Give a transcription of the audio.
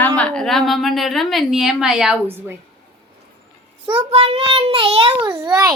રામા મંડળ રમે ને એમાંય આવું જ હોય. સુપરમેન ને એવું જ હોય.